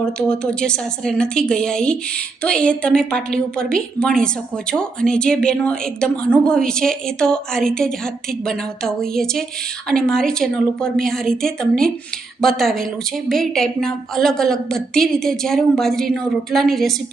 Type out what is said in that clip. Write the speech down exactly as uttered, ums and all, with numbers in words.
આવડતો હતો, જે સાસરે નથી ગયા એ, તો એ તમે પાટલી ઉપર બી વણી શકો છો. અને જે બહેનો એકદમ અનુભવી છે એ તો આ રીતે જ હાથથી જ બનાવતા હોઈએ છે. અને મારી ચેનલ ઉપર મેં આ રીતે તમને બતાવેલું છે બે ટાઈપના અલગ અલગ બધી રીતે. જ્યારે હું બાજરીનો રોટલાની રેસીપી.